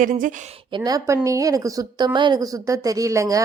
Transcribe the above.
தெரிஞ்சு என்ன பண்ணியும் எனக்கு சுத்தமாக சுத்த தெரியலங்க.